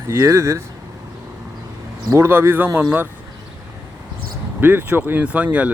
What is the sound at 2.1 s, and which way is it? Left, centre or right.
Speech, right.